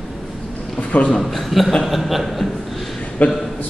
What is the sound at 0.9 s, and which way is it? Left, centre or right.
Speech, left.